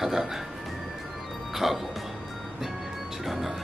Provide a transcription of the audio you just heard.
肌カーゴ、ね、こちらの。